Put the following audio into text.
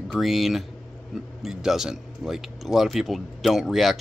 Green doesn't. Like, a lot of people don't react.